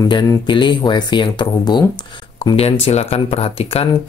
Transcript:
Kemudian pilih WiFi yang terhubung. Kemudian silakan perhatikan.